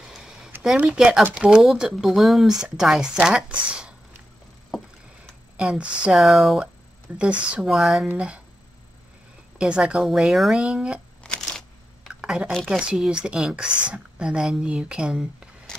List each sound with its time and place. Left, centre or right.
0.0 s a sound: centre
0.7 s speech: centre
5.6 s speech: centre
6.1 s speech: centre
7.1 s speech: centre
7.6 s speech: centre
8.1 s speech: centre
9.6 s speech: centre
12.1 s a sound: centre
12.6 s speech: centre